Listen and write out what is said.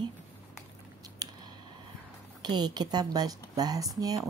Oke, kita bahasnya.